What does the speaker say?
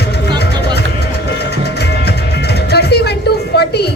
31 to 40.